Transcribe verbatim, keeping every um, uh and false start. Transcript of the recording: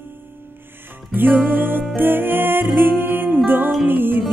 Yo te rindo mi